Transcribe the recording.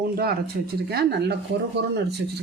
பூண்டும் அரைச்சி வச்சுருக்கேன். நல்லா கொரு கொருன்னு அரைச்சி வச்சுருக்கேன்.